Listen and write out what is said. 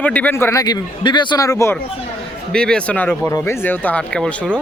উপর ডিপেন্ড করে নাকি বিবেচনার উপর? বিবেচনার উপর হবে, যেহেতু হাট কেবল শুরু।